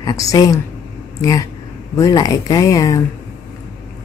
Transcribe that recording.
Hạt sen nha, với lại cái.